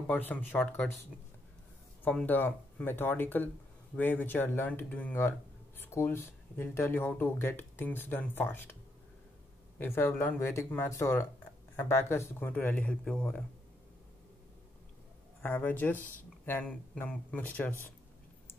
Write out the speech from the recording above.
About some shortcuts from the methodical way which I learned during our schools. He'll tell you how to get things done fast. If you have learned Vedic maths or abacus, it's going to really help you over here. Averages and mixtures.